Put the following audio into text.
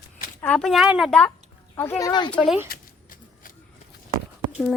അപ്പൊ ഞാൻ എന്നട്ടാ. ഓക്കെ, നിങ്ങൾ വിളിച്ചോളി.